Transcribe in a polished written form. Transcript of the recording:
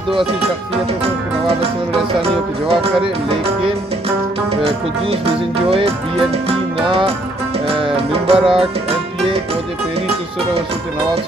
تو اسہ شخصیت اس کہ نواب اسلم رئیسانی اوکہ جواب کرے، لیکن قدوس بزنجو ءِ be N P نا ممبر آک، ایم پی اے Uday پیری تسرہ، اسے کہ نواب۔